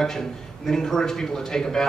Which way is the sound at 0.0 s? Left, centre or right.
Centre.